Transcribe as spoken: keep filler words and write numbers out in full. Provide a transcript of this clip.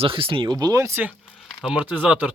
Захисній оболонці. Амортизатор.